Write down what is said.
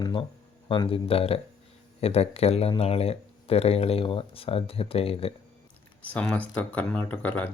ಹೊಂದಿದ್ದಾರೆ. ಇದಕ್ಕೆಲ್ಲ ನಾಳೆ ತೆರೆ ಎಳೆಯುವ ಸಾಧ್ಯತೆ ಇದೆ. ಸಮಸ್ತ ಕರ್ನಾಟಕ ರಾಜ್ಯ.